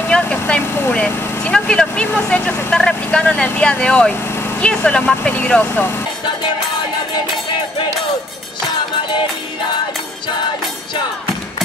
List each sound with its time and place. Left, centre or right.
0.1 s speech: centre